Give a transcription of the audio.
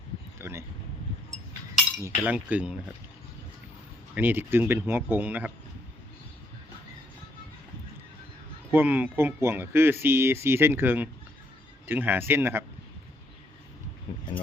ตัวนี้ นี่กำลังกึ่งนะครับ อันนี้ที่กึ่งเป็นหัวกงนะครับ ความกว้างก็คือ4เส้นครึ่ง ถึง5เส้นนะครับ เห็น